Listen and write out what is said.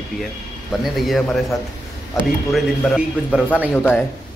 है। बने रहिए हमारे साथ। अभी पूरे दिन भर कुछ भरोसा नहीं होता है।